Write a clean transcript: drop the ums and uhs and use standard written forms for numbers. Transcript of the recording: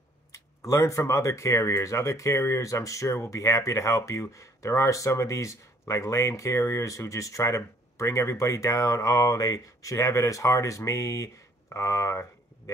Learn from other carriers. Other carriers, I'm sure, will be happy to help you. There are some of these like lame carriers who just try to bring everybody down. Oh, they should have it as hard as me.